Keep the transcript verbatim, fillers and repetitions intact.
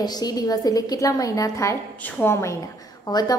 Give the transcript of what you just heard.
એંસી દિવસ એટલે કેટલા મહિના થાય? છ મહિના. હવે.